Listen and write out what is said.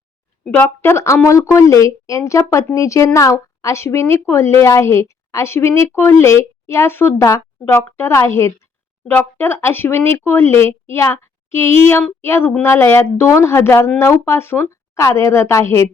Doctor Amol Kolhe यांच्या पत्नीचे नाव अश्विनी कोल्हे आहे. अश्विनी कोल्हे या सुद्धा डॉक्टर आहेत. डॉक्टर अश्विनी कोल्हे या KEM या रुग्णालयात 2009 पासून कार्यरत आहेत.